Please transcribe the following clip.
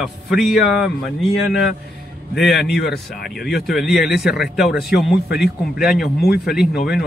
Fría mañana de aniversario. Dios te bendiga, Iglesia Restauración. Muy feliz cumpleaños, muy feliz noveno.